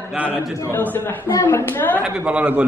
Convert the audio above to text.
لا لا جد والله. لو سمحت. يا حبيبي والله أنا أقول.